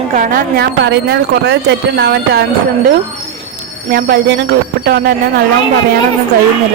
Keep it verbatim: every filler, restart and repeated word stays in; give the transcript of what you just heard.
കാണാം. ഞാൻ പറയുന്നതിൽ കുറേ തെറ്റുണ്ടാവാൻ ചാൻസ് ഉണ്ട്. ഞാൻ പല്ലിനെ ക്ലിപ്പിട്ടുകൊണ്ട് തന്നെ നല്ലോണം പറയാനൊന്നും കഴിയുന്നില്ല.